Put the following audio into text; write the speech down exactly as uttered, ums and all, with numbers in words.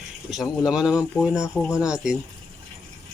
Isang ulaman naman po yung nakuha natin.